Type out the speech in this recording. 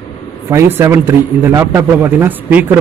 573. இந்த லேப்டாப்பில் பார்த்தீங்கன்னா ஸ்பீக்கர்.